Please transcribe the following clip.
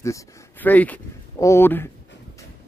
This fake old